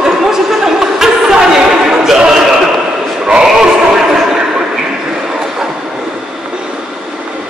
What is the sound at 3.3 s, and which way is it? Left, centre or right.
Music, centre.